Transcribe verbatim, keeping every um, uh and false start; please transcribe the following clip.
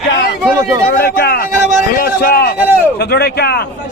ষোলোশো, ষোলোশো, সতেরো টাকা।